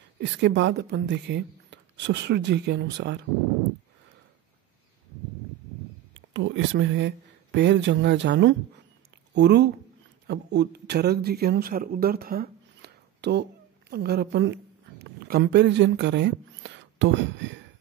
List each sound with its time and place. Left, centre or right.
0.2 s speech: right
6.1 s a man's voice: right